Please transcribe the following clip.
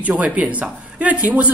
就会变少，因为题目是。